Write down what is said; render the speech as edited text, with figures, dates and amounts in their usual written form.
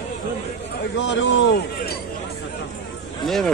Nema.